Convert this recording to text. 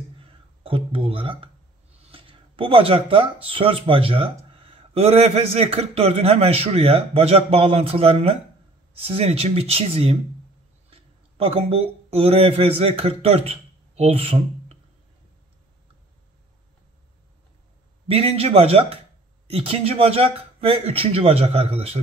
Kutbu olarak. Bu bacakta source bacağı. IRFZ44'ün hemen şuraya bacak bağlantılarını sizin için bir çizeyim. Bakın bu IRFZ44 olsun. Birinci bacak, ikinci bacak ve üçüncü bacak arkadaşlar.